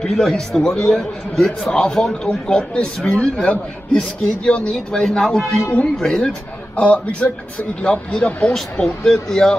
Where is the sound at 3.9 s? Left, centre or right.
Centre.